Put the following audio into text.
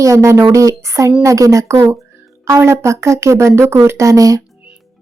ನೋಡಿ ಸಣ್ಣಗೆ ನಕ್ಕು ಅವಳ ಪಕ್ಕಕ್ಕೆ ಬಂದು ಕೂರ್ತಾನೆ.